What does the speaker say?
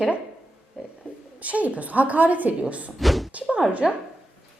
Kere şey yapıyorsun, hakaret ediyorsun. Kibarca.